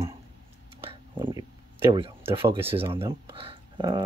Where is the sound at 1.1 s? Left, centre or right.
Centre.